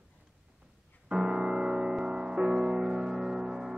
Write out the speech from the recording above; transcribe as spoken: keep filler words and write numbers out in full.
(no speech)